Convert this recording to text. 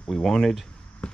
We wanted.